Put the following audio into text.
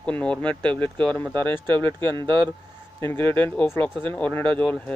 आपको नॉर्मेट टैबलेट के बारे में बता रहे हैं। इस टैबलेट के अंदर इंग्रेडिएंट ओफ्लॉक्सासिन और ऑर्निडाजोल है।